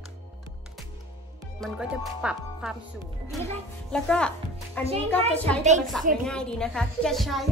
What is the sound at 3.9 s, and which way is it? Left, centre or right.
Speech, centre.